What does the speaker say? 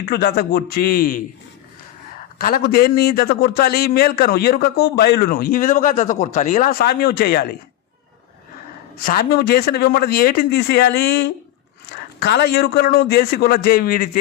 ఇట్లు జతకూర్చి. కలకు దేన్ని జతకూర్చాలి? మేల్కను, ఎరుకకు బయలును. ఈ విధముగా జతకూర్చాలి. ఇలా సామ్యం చేయాలి. సామ్యం చేసిన వెంబట ఏటిని తీసేయాలి? కల ఎరుకలను దేశికుల చే వీడితే.